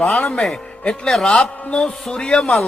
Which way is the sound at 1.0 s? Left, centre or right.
Centre.